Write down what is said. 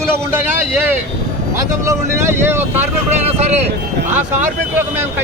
ఉండనా, ఏ మతంలో ఉండినా, ఏ కార్మికుడైనా సరే ఆ కార్మికులకు మేము.